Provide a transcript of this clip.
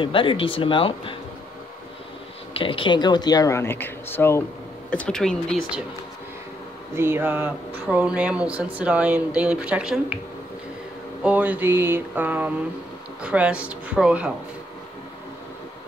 Better decent amount. Okay, I can't go with the Ironic. So it's between these two. The Pronamel Sensodyne Daily Protection or the Crest Pro Health.